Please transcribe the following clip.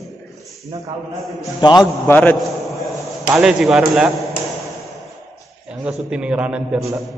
Talk Bharat காலேஜுக்கு வரல, எங்கே சுற்றி நிற்கிறானு தெரில.